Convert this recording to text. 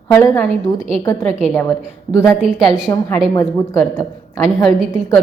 हळद आणि दूध एकत्र केल्यावर दुधातील कॅल्शियम हाडे मजबूत करतं आणि हळदीतील.